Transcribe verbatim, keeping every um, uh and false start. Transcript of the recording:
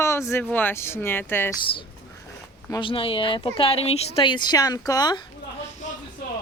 Kozy właśnie też. Można je pokarmić. Tutaj jest sianko.